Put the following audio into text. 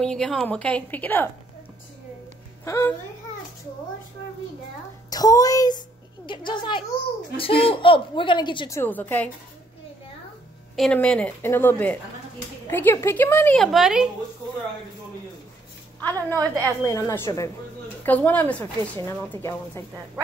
When you get home, okay? Pick it up. Huh? Do you have toys for me now? Toys? Just like two. Oh, we're gonna get your tools, okay? Okay, now? In a minute, in a little bit. Pick your money up, buddy. What's cooler out here did you want me to use? I don't know if to ask Lynn. I'm not sure, baby. Because one of them is for fishing. I don't think y'all want to take that. Right.